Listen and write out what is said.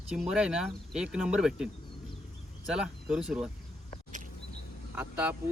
चिंबोर आहे ना, एक नंबर भेटतील. चला करू सुरुवात. आता आपण.